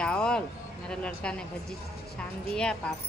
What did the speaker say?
चावल, मेरा लड़का ने भज्जी छान दिया, पापड़।